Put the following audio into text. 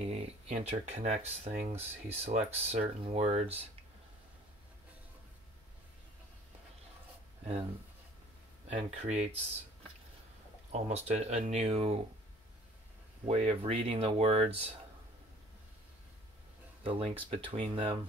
He interconnects things, he selects certain words and creates almost a new way of reading the words, the links between them.